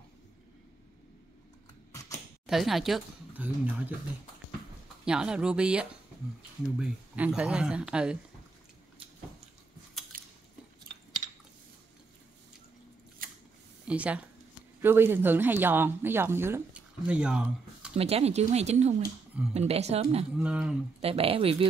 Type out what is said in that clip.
Thử nào trước? Thử nhỏ trước đi. Nhỏ là ruby á. Ừ, ruby. Ăn thử coi sao. Ừ. Thì sao? Ruby thường thường nó hay giòn, nó giòn dữ lắm. Nó giòn. Mà trái này chưa mấy chín hung này. Ừ. Mình bẻ sớm nè. Tại bẻ review.